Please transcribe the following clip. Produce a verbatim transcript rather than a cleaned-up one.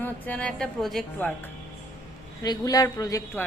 হচ্ছে না একটা project work, regular project work.